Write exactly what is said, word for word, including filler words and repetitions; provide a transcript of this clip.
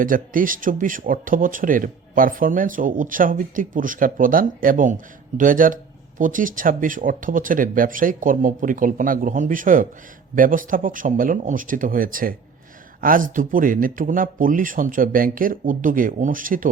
হাজার তেইশ চব্বিশ অর্থ বছরের পারফরম্যান্স ও উৎসাহভিত্তিক পুরস্কার প্রদান এবং দু হাজার পঁচিশ ছাব্বিশ অর্থ বছরের ব্যবসায়িক কর্মপরিকল্পনা গ্রহণ বিষয়ক ব্যবস্থাপক সম্মেলন অনুষ্ঠিত হয়েছে। আজ দুপুরে নেত্রকোনা পল্লী সঞ্চয় ব্যাংকের উদ্যোগে অনুষ্ঠিত।